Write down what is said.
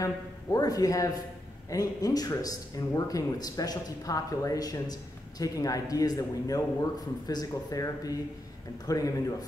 Or if you have any interest in working with specialty populations, taking ideas that we know work from physical therapy and putting them into a